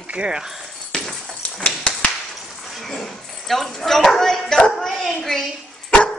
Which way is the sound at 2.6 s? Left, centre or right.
Centre.